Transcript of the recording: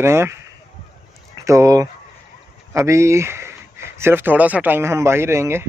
रहे हैं। तो अभी सिर्फ थोड़ा सा टाइम हम बाहर रहेंगे।